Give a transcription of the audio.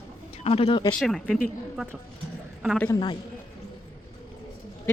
আমারটা হলো এসে মানে 24। আর আমারটা এখানে নাই।